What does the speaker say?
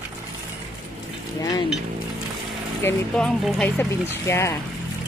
Yan. Ganito ang buhay sa binsya.